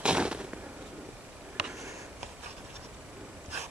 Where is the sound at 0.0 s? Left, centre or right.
Centre.